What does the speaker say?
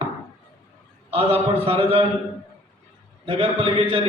आज आपण सारेजण नगरपालिकेच्या.